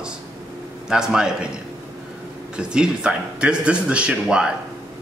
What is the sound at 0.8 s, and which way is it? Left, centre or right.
Speech, centre.